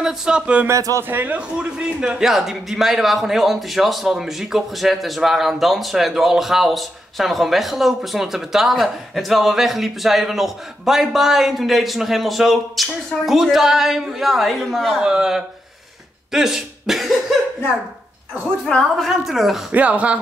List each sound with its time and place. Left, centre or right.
0.0 s music: centre
0.7 s speech: right
1.0 s a man's voice: right
1.8 s speech: centre
18.7 s a woman's voice: centre
19.0 s speech: centre
19.7 s music: centre